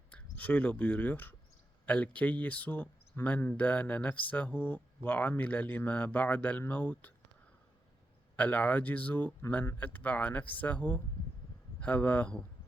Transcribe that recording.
Şöyle buyuruyor. El-keyyisu men dâne nefsehu ve amile lima ba'del mevt. El-acizu men etba'a nefsehu hevahu.